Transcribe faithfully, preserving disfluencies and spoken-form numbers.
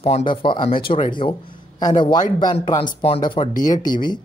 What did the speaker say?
For amateur radio and a wideband transponder for D A T V.